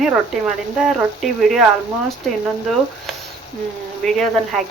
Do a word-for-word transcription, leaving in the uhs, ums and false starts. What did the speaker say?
ರೊಟ್ಟಿ ಮಾಡಿಂದ ರೊಟ್ಟಿ ವಿಡಿಯೋ ಆಲ್ಮೋಸ್ಟ್ ಇನ್ನೊಂದು ವಿಡಿಯೋದಲ್ಲಿ ಹಾಕಿ.